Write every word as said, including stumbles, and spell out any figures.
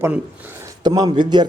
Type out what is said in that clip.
પણ તમામ વિદ્યાર્થી.